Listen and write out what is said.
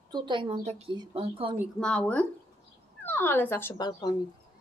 Tutaj mam taki balkonik mały, no ale zawsze balkonik.